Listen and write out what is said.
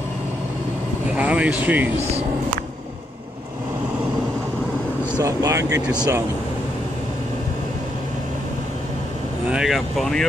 At Heinie's Cheese. Stop by and get you some. I got plenty of